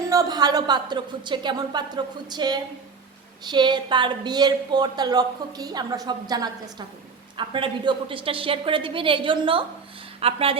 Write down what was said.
ভালো পাত্র খুঁজছে, কেমন পাত্র খুঁজছে, সে তার বিয়ের পর তার লক্ষ্য কি, আমরা সব জানার চেষ্টা করব। আপনারা ভিডিও ফুটেজটা শেয়ার করে দিবেন, এই জন্য আপনাদের।